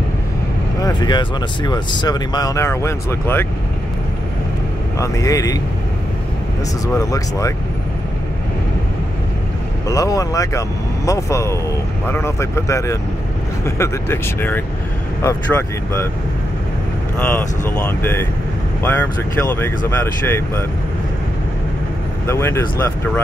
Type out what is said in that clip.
Well, if you guys want to see what 70 mile an hour winds look like on the 80, this is what it looks like. Blowing like a mofo. I don't know if they put that in the dictionary of trucking, but oh, this is a long day. My arms are killing me because I'm out of shape, but the wind is left to right.